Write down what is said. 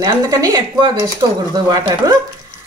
అందుకని ఎక్కువ వేసుకోకూడదు వాటరు.